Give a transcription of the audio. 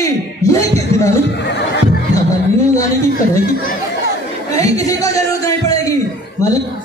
ये कैसी मालिक? गाने की पड़ेगी। नहीं, किसी को जरूरत नहीं पड़ेगी। मालिक।